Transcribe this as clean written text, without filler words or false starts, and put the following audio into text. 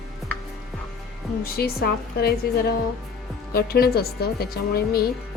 मुशी साफ करायची जरा कठीणच असतं, त्याच्यामुळे मी.